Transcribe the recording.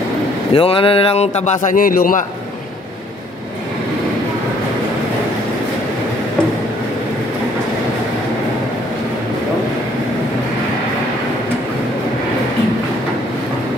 Yung ano na lang tabasan nyo, yung luma.